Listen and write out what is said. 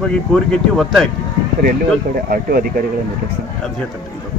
ಕೋರಿಕೆ ಐತಿ, ಒತ್ತಾಯ ಐತಿ. ಸರ್, ಎಲ್ಲಿ ಒಂದು ಕಡೆ RTO ಅಧಿಕಾರಿಗಳ ನಿರ್ಲಕ್ಷ್ಯ ಅದು ಹೇಳ್ತೇನೆ ಇದು.